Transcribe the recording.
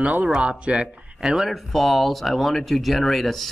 Another object, and when it falls, I wanted to generate a